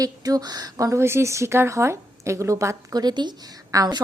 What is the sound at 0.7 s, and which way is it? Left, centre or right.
Speech, right.